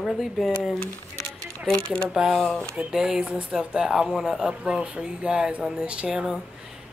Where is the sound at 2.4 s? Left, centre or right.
Centre.